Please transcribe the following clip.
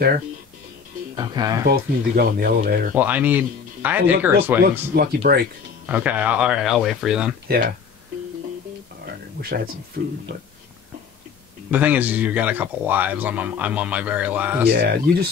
There. Okay. Both need to go in the elevator. Well, I have Icarus wings. Look, lucky break. Okay, all right, I'll wait for you then. Yeah. All right, wish I had some food, but... The thing is, you got a couple lives. I'm on my very last. Yeah, you just